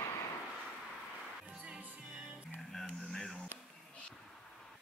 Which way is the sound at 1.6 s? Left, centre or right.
Right.